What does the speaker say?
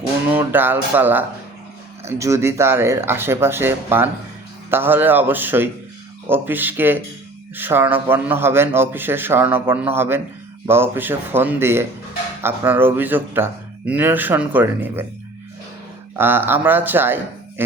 কোনো ডালপালা যদি তারের আশেপাশে পান, তাহলে অবশ্যই অফিসকে শরণাপন্ন হবেন, অফিসের শরণাপন্ন হবেন বা অফিসে ফোন দিয়ে আপনার অভিযোগটা নিরসন করে নেবেন। আমরা চাই।